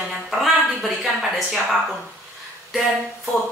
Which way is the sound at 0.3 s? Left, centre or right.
Centre.